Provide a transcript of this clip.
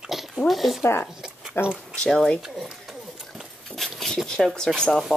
What is that? Oh, jelly. She chokes herself.